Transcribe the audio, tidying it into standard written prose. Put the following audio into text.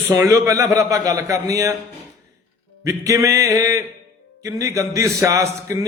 سن لیو پہلاں، فیر آپاں گل کرنی ہے وی کیویں ایہہ کنی گندی سیاست، کنی۔